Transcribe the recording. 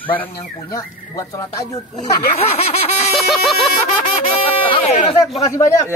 Barang yang punya buat sholat tahajud. Oke, Asep, makasih banyak.